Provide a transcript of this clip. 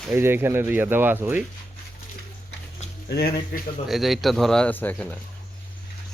এই যে এখানে ইয়া দেওয়া আছে, ওই এই যে ইটটা ধরা আছে এখানে।